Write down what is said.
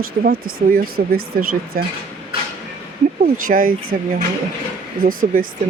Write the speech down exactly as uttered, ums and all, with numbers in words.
Влаштувати своє особисте життя. Не виходить в нього з особистим.